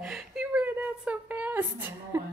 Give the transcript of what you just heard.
You ran out so fast.